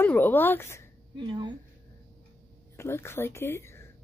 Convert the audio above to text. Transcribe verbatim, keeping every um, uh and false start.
On Roblox? No. It looks like it.